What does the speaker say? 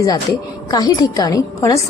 जाते. काही ठिकाणी फणस.